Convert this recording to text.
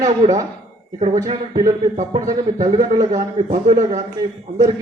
కూడా ఇక్కడికి వచ్చినటువంటి పిల్లలు మీరు తప్పనిసరిగా మీ తల్లిదండ్రులు కానీ మీ బంధువులు కానీ మీ అందరికీ.